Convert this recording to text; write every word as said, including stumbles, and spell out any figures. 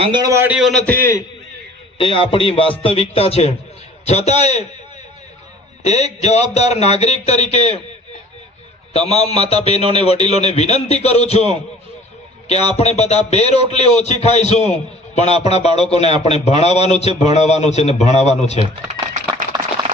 આંગણવાડીઓ નથી, એ આપણી વાસ્તવિકતા છે. છતાંય એક જવાબદાર નાગરિક તરીકે તમામ માતા બહેનોને, વડીલોને વિનંતી કરું છું કે આપણે બધા બે રોટલી ઓછી ખાઈશું, પણ આપણા બાળકોને આપણે ભણાવવાનું છે, ભણાવવાનું છે ને ભણાવવાનું છે.